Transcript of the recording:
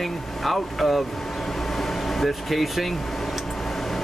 Out of this casing.